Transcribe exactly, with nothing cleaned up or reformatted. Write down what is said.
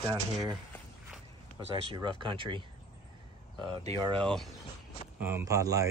Down here was actually Rough Country, uh, D R L, um, pod light.